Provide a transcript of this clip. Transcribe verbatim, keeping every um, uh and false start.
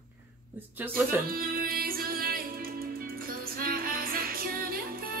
Just listen. From the rays of light, close my eyes, I can't.